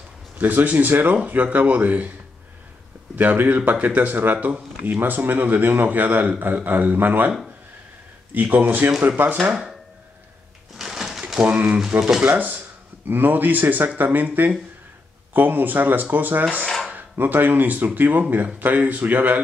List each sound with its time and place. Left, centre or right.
0.4 s speech: right
3.2 s speech: right
10.8 s a sound: centre
11.4 s speech: right